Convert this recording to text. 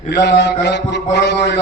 ಇಲ್ಲ ನಾನು ಕನಕಪುರಕ್ಕೆ ಬರೋದು ಇಲ್ಲ.